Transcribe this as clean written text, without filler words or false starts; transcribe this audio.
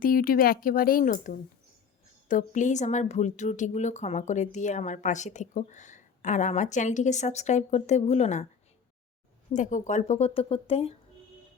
ইউটিউবে একেবারেই নতুন, তো প্লিজ আমার ভুল ত্রুটিগুলো ক্ষমা করে দিয়ে আমার পাশে থেকো, আর আমার চ্যানেলটিকে সাবস্ক্রাইব করতে ভুলো না। দেখো, গল্প করতে করতে।